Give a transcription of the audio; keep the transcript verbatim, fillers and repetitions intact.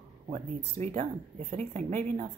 What needs to be done? If anything, maybe nothing.